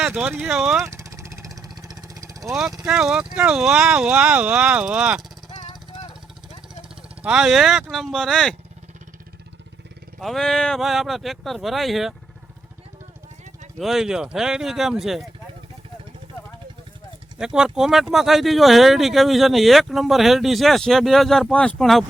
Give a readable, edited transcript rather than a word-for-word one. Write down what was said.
ધોરીએ હો. Okay okay, વાહ વાહ વાહ વાહ. હા, એક નંબર. એ હવે ભાઈ, આપણે ટ્રેક્ટર ભરાય છે, જોઈ લ્યો. હેડી કેમ છે? એકવાર કોમેન્ટમાં કહી દીજો હેરડી કેવી છે ને. એક નંબર હેરડી છે. છે 2005, પણ.